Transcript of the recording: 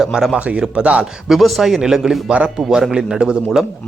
மரமாக இருப்பதால் விவசாய நிலங்களில் வரப்பு ஓரங்களில் நடுவது மூலம்